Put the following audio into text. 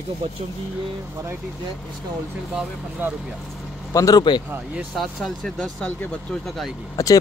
देखो बच्चों की ये वैरायटीज है, इसका होलसेल भाव है 15 रुपया। 15 रुपये? हाँ, ये 7 साल से 10 साल के बच्चों तक आएगी। अच्छा, ये।